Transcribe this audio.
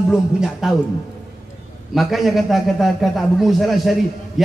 Belum punya tahun. Makanya kata Abu Musa Al-Asy'ari, ya.